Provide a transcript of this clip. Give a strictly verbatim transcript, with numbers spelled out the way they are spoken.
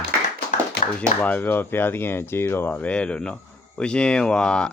ဦးရှင်ပါပြောဘုရားသခင်ရဲ့ကျေးဇူးတော်ပါပဲလို့နော်။ဦးရှင်ဟို။